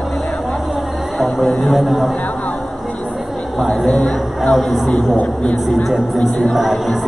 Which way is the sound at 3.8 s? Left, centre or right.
Left.